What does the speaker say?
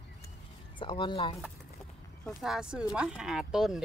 สะออนหลาย สาวซาซื้อมาห้าต้น